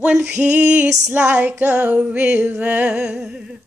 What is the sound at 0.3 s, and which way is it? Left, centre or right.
Music, right.